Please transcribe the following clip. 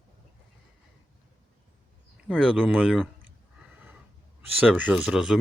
Ну, я думаю, все вже зрозуміло.